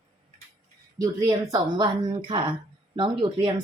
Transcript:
หยุดเรียน2 วันค่ะ น้องหยุดเรียน